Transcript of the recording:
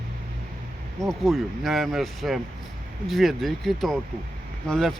No chuju, miałem jeszcze dwie dychy, to tu na lew.